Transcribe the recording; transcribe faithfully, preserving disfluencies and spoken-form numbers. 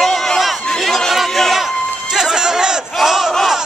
ديمقراطية. جزائر.